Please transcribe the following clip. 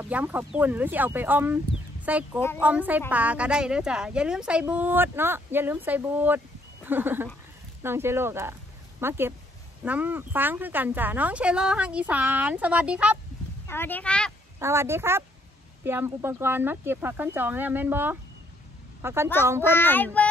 ยำข้าวปุ้น หรือสิเอาไปอ่อมใส่กบ อ่อมใส่ปลาก็ได้เด้อจ้ะ อย่าลืมใส่บูทเนาะ อย่าลืมใส่บูท น้องเชโลก็มาเก็บนำฟางคือกันจ้ะ น้องเชโลฮักอีสาน สวัสดีครับ สวัสดีครับ สวัสดีครับ เตรียมอุปกรณ์มาเก็บผักคันจองแล้วแม่นบ่ ผักคันจองเพิ่นนั่น